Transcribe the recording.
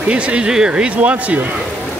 He's here. He wants you.